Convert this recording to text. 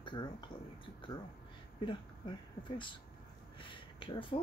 Girl, Chloe, good girl. Mira, her face. Careful.